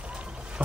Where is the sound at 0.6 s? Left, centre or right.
Right.